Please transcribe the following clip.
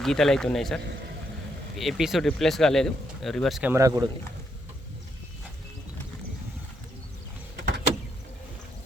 గీతలు అయితే ఉన్నాయి sir. Episode replace కాలేదు. రివర్స్ కెమెరా కూడా ఉంది.